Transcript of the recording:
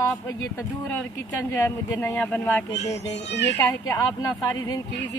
आप ये तंदूर और किचन जो है मुझे नया बनवा के दे दें। ये कहे कि आप ना सारी ज़िंदगी इसी।